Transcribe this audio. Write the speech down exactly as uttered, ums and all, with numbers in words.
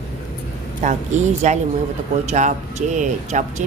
Так, и взяли мы вот такой чапче, чапче.